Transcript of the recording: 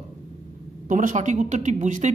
তোমরা সঠিক উত্তরটি বুঝতেই